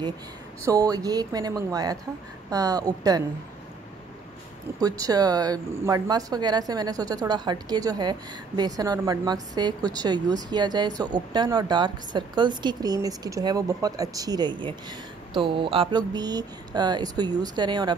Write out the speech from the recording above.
सो ये एक मैंने मंगवाया था उपटन, कुछ मड मास्क वगैरह से मैंने सोचा थोड़ा हट के जो है बेसन और मड मास्क से कुछ यूज़ किया जाए। सो उपटन और डार्क सर्कल्स की क्रीम इसकी जो है वो बहुत अच्छी रही है, तो आप लोग भी इसको यूज़ करें और।